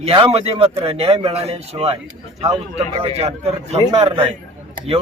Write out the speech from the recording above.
यामध्ये मात्र न्याय मिळाल्याशिवाय हा उत्तमराव जानकर थांबणार नाही.